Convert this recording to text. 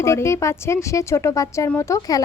দেখতেই পাচ্ছেন সে ছোট বাচ্চার মতো খেলা।